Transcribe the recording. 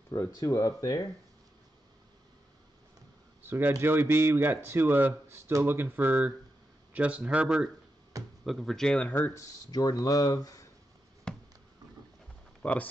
Throw Tua up there. So we got Joey B. We got Tua. Still looking for Justin Herbert. Looking for Jalen Hurts, Jordan Love. A lot of